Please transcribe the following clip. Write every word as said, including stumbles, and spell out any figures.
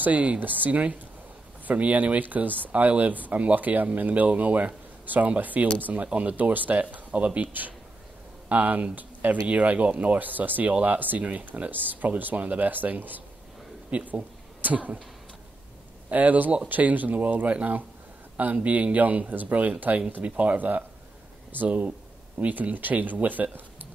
Say the scenery, for me anyway, because I live, I'm lucky, I'm in the middle of nowhere, surrounded by fields and like on the doorstep of a beach. And every year I go up north, so I see all that scenery, and it's probably just one of the best things. Beautiful. uh, there's a lot of change in the world right now, and being young is a brilliant time to be part of that, so we can change with it.